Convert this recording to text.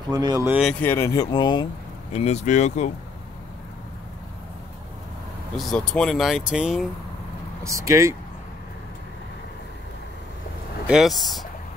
Plenty of leg, head, and hip room in this vehicle. This is a 2019 Escape S.